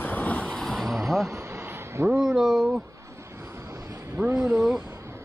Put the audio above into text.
Aha. Bruno. Bruno.